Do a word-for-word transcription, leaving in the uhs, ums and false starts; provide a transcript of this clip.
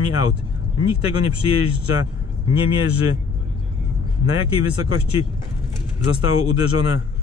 Aut. Nikt tego nie przyjeżdża, nie mierzy, na jakiej wysokości zostało uderzone.